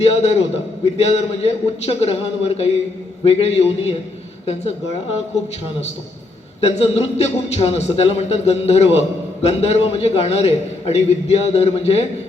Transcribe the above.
विद्याधर होता. विद्याधर म्हणजे उच्च ग्रहांवर काही वेगळे योनी आहेत, त्यांचा गळा खूप छान असतो, त्यांचं नृत्य खूप छान असतं, त्याला म्हणतात गंधर्व. गंधर्व म्हणजे गाणारे आणि विद्याधर म्हणजे.